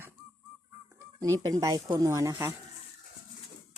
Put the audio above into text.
อันนี้เป็นใบโคนัวนะคะ